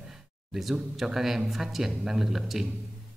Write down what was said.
để giúp cho các em phát triển năng lực lập trình.